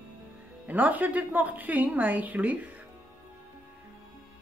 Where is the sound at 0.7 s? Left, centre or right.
Right.